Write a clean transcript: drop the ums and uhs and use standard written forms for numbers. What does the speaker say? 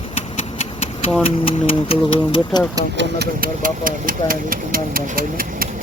Phone થોડું ઘણું બેઠા, ફોન હતો ઘર બાપા દુકાને કુમારભાઈને.